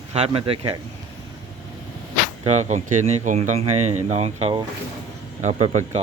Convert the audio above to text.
คลัตช์มันจะแข็ง ก็ของเคสนี้คงต้องให้น้องเขา เอาไปประกอบ